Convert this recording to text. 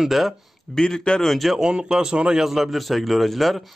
De birlikler önce, onluklar sonra yazılabilir sevgili öğrenciler.